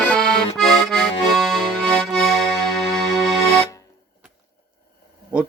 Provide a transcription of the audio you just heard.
От.